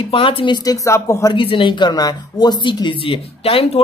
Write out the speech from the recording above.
5 mistakes आपको हरगिज नहीं करना है, वो सीख लीजिए। टाइम थोड़ा।